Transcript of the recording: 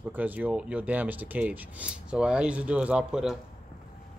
because you'll damage the cage. So what I usually do is I'll put a